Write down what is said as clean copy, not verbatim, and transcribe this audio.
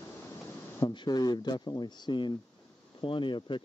I'm sure you've definitely seen plenty of pictures.